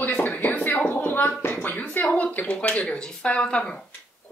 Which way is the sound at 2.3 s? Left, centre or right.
Centre.